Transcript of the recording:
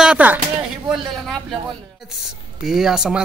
आता हे असा.